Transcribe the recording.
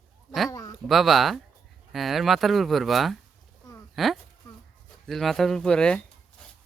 হ্যাঁ বাবা, হ্যাঁ, ওর মাথার উপর পড়বা। হ্যাঁ, মাথার উপরে।